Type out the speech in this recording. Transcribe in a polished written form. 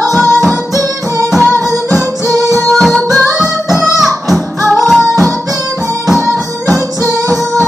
I wanna be made out of the nature you were born. I wanna be made out of the nature you.